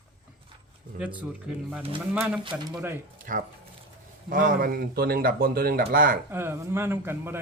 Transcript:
เฮ็ดสูตรขึ้นบัดนี้มันมานำกันบ่ได้ ครับเพราะมันตัวหนึ่งดับบนตัวหนึ่งดับล่าง เออ มันมานำกันบ่ได้